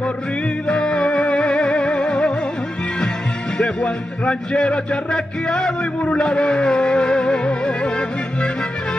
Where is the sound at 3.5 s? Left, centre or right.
Centre.